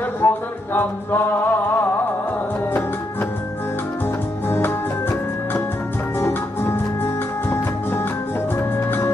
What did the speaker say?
Poder cantar.